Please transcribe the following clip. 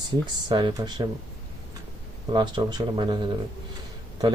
Six, আর এ পাশে last অবশ্যই minus হয়ে যাবে। তাহলে।